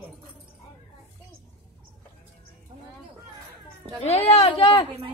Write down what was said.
Iya, aja.